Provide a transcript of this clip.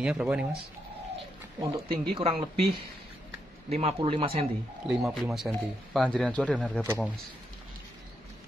Ini berapa nih, Mas? Untuk tinggi kurang lebih 55 cm. 55 cm. Panjenengan jual dengan harga berapa, Mas?